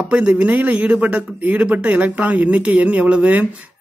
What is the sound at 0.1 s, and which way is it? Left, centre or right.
Speech, right.